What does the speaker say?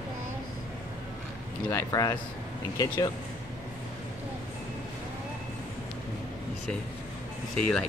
You like fries and ketchup? You say you like.